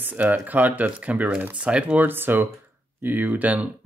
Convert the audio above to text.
It's a card that can be read sidewards, so you then